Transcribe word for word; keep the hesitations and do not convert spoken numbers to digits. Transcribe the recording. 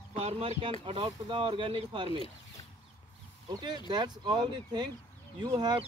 Farmer can adopt the organic farming. Okay, that's all the things you have.